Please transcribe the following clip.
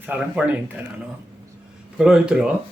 ಸಾರಂಗಪಾಣಿ ಅಂತ ನಾನು ಪುರೋಹಿತರು.